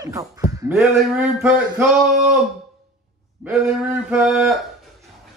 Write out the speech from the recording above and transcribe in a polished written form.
Up. Millie Rupert, come! Millie Rupert!